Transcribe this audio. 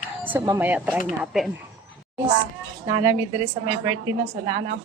So mamaya try natin. Naa mi diri sa may birthday na, so naa na ang